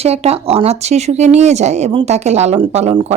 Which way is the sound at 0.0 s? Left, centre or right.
Right.